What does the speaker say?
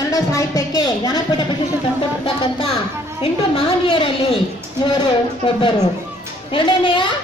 ಕನ್ನಡ ಸಾಹಿತ್ಯಕ್ಕೆ ಜ್ಞಾನಪೀಠ ಪ್ರಶಸ್ತಿ ತಂದುಕೊಟ್ಟಿರ್ತಕ್ಕಂಥ 8 ಮಹನೀಯರಲ್ಲಿ ಇವರು ಒಬ್ಬರು. ಎರಡನೆಯ.